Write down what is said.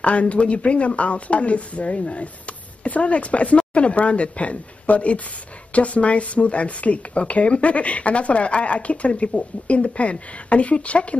And when you bring them out, at least very nice. It's not expensive. It's not even a branded pen, but it's just nice, smooth, and sleek, okay? And that's what I keep telling people in the pen. And if you check in